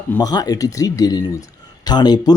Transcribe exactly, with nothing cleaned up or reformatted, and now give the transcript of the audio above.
Maha eighty three daily news, Thane. पूर्व.